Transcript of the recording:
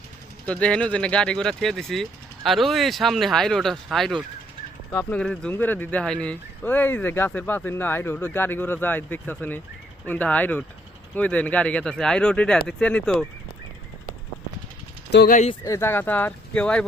তো দেখেন যে গাড়ি ঘোড়া থিয়ে দিছি, আর ওই সামনে high road, high road. তো আপনাকে জুম করে দিতে হয়নি, ওই যে গাছের পাশে না হাই রোড, ওই গাড়ি ঘোড়া যায় দেখতেছে নি, ওই হাই রোড, ওই দেন গাড়ি গেতেছে, হাই রোড এটা দেখছেন তো। তো গাইস এই জায়গাটা আর কেউ আইব।